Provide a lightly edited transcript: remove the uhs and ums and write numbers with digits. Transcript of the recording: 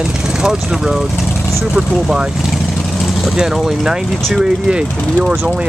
Hugs the road. Super cool bike. Again, only $92.88. Can be yours only